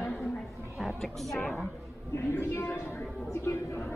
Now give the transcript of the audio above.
Attic sale.